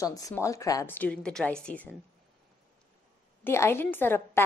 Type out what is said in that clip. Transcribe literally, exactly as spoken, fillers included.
On small crabs during the dry season. The islands are a